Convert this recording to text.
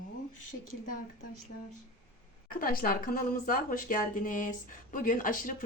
Şu şekilde arkadaşlar. Arkadaşlar, kanalımıza hoş geldiniz. Bugün aşırı